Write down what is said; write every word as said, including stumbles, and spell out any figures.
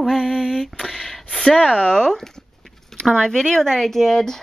Way. So, on my video that I did